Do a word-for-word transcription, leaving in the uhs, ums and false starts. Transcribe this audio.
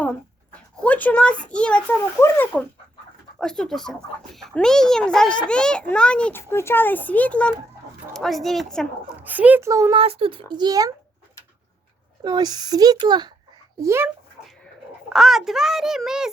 Хоч у нас і в цьому курнику, ось тут ось, ми їм завжди на ніч включали світло. Ось дивіться, світло у нас тут є. Ось світло є. А двері ми